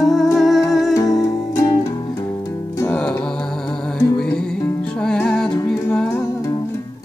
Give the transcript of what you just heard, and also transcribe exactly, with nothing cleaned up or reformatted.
I wish I had a river.